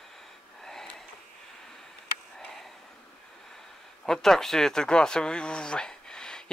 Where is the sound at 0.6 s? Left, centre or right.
Centre.